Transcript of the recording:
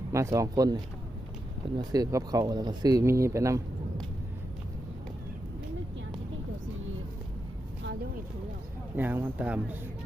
มาสองคนนี่ เพิ่นมาซื้อกับข้าวแล้วก็ซื้อหมี่ไปนำ ย่างมาตาม